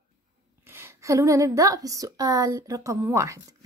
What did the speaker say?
خلونا نبدأ في السؤال رقم 1.